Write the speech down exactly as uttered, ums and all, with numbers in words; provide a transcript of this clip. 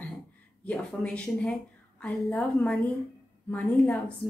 है। ये अफर्मेशन है, I love money, money loves.